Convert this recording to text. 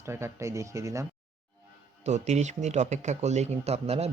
Master কার্ডটাই দেখিয়ে দিলাম। তো 30 মিনিট অপেক্ষা করলেই কিন্তু আপনারা।